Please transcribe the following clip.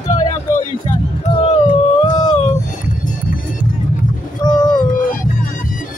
Ya korisha. Oh, oh, oh.